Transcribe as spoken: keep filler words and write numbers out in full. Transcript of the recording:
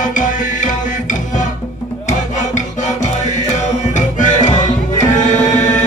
Mai au i tua, aka puta mai au.